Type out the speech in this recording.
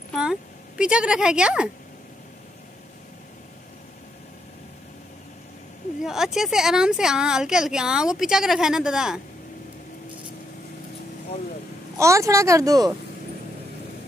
हाँ पिचक रखा है क्या? अच्छे से आराम से, हाँ हल्के हल्के, हाँ वो पिचक रखा है ना दादा, और थोड़ा कर दो।